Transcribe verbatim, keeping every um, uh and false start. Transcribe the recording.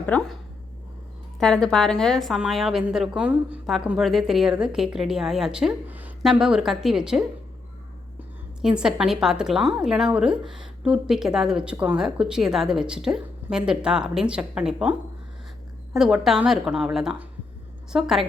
அப்புறம் திறந்து பாருங்கள், செமையாக வெந்திருக்கும். பார்க்கும்பொழுதே தெரியறது கேக் ரெடி ஆயாச்சு. நம்ம ஒரு கத்தி வச்சு இன்சர்ட் பண்ணி பார்த்துக்கலாம். இல்லைனா ஒரு டூத் பிக் ஏதாவது வச்சுக்கோங்க, குச்சி ஏதாவது வச்சுட்டு வெந்துட்டா அப்படின்னு செக் பண்ணிப்போம். அது ஒட்டாமல் இருக்கணும், அவ்வளோதான். So correct.